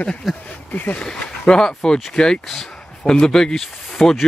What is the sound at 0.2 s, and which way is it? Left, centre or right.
Speech, centre.